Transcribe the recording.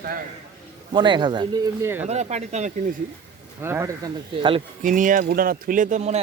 মনে 1000। আমরা পাটি টানা কিনেছি। হ্যাঁ? খালি কিনিয়া গুডানা থুলে তো মনে।